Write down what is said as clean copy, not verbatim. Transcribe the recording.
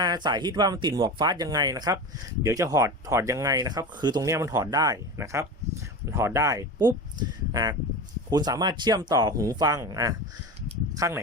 สาธิตว่ามันติดหมวกฟาสยังไงนะครับ เดี๋ยวจะถอดยังไงนะครับ คือตรงเนี้ยมันถอดได้นะครับ มันถอดได้ปุ๊บ คุณสามารถเชื่อมต่อหูฟัง ข้างไหน